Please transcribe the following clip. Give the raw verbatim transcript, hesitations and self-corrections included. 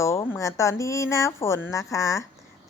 เหมือนตอนที่หน้าฝนนะคะ